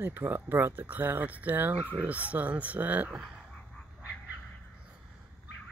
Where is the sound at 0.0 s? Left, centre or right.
Right.